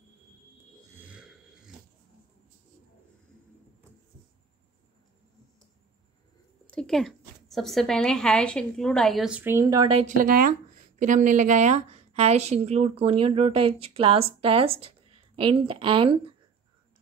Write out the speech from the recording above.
ठीक है, सबसे पहले hash include iostream.h लगाया, फिर हमने लगाया hash include conio.h class test int n।